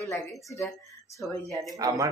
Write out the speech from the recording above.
লাগে, সেটা সবাই জানে। আমার।